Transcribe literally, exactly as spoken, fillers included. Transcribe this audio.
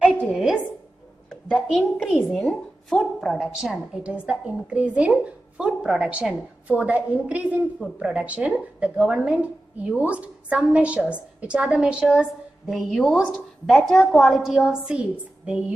It is the increase in food production. It is the increase in food production. For the increase in food production, the government used some measures. Which are the measures? They used better quality of seeds. They